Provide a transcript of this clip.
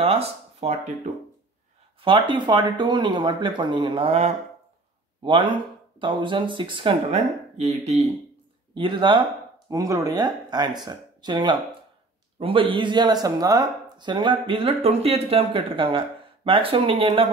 Cross 42. 40 42 நீங்கள் multiply பண்ணீங்கன்னா 1680. இதுதான் உங்களுடைய ஆன்சர். சரிங்களா? ரொம்ப ஈஸியான சம் தான். சரிங்களா? இதில் 20th term கேட்டிருக்காங்க. மேக்ஸிமம் நீங்கள் என்ன